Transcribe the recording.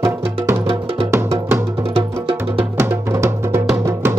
(no speech)